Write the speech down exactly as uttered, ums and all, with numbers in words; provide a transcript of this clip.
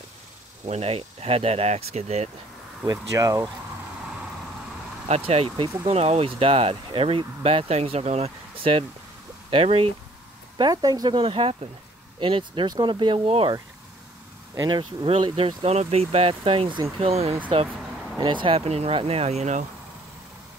When they had that accident with Joe. I tell you, people gonna always die. Every bad things are gonna said every bad things are gonna happen. And it's there's gonna be a war. And there's really there's gonna be bad things and killing and stuff, and it's happening right now, you know.